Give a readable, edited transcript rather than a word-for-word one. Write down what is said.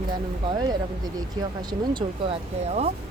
된다는 걸 여러분들이 기억하시면 좋을 것 같아요.